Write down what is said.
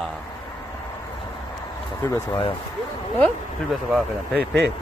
자, 들고 와요. 어? 들고 해서 봐. 그냥 배.